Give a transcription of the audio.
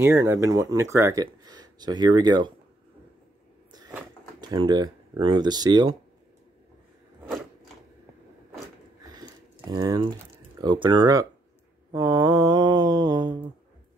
Here, and I've been wanting to crack it. So here we go. Time to remove the seal and open her up. Oh.